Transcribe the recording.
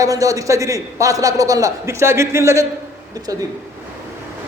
जेव्हा दीक्षा दिली 5 लाख लोकांना, दीक्षा घेतली, लगेच दीक्षा दिली.